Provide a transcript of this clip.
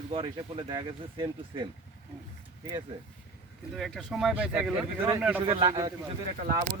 গড় হিসেব করলে দেখা গেছে same to same, ঠিক আছে। কিন্তু একটা সময় পাইতে গেল এর ভিতরে কৃষকের একটা লাভ হলো।